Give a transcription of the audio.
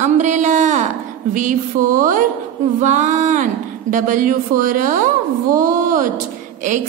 Umbrella. V for van. W for a watch. X.